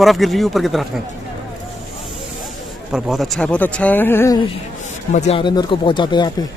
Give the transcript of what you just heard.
बर्फ गिर रही है ऊपर की तरफ में, पर बहुत अच्छा है, बहुत अच्छा है, मजे आ रहे हैं मेरे को बहुत ज़्यादा यहाँ पे।